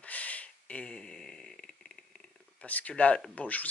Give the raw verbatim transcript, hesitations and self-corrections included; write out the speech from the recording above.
Et parce que là, bon, je vous